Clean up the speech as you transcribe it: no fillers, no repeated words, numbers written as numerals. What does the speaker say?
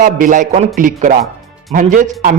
Bell icon click करा, म्हणजेच आम्ही.